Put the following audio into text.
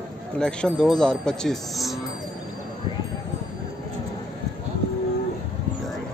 Collection 2025।